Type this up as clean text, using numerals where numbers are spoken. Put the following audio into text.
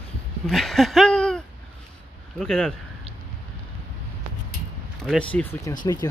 Look at that. Let's see if we can sneak in.